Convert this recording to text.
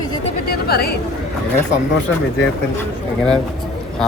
വിജയത്തെ പറ്റി ഒന്ന് പറയേ. ഭയങ്കര സന്തോഷം വിജയത്തിൽ. ഇങ്ങനെ.